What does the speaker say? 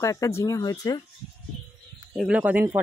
কয়েকটা ঝিঙে হয়েছে, এগুলো কদিন পরে।